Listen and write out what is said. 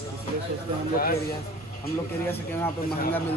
इसलिए सोचते हैं हम लोग के एरिया से यहाँ पे महंगा मिल।